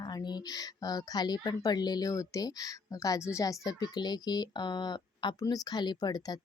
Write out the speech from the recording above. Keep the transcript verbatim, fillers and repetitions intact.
आणि खाली पण पडलेले होते. काजू जास्त पिकले की आपणच खाली पडतात.